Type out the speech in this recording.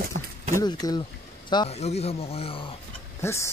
일로 줄게, 일로. 자, 여기서 먹어요. 됐어.